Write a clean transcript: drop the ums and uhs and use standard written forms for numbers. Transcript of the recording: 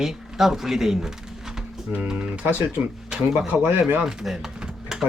따로 분리되어 있는. 사실 좀 장박하고 하려면 네네.